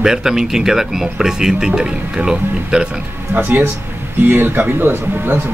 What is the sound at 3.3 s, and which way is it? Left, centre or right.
Speech, right.